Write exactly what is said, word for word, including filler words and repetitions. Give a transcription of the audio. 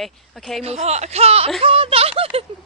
Okay, move. I can't, I can't, I can't.